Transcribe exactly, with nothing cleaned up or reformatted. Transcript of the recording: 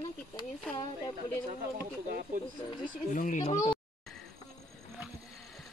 Nakita niya sa tarpaulin mo makita niya sa poster, which is Linong-linong. True.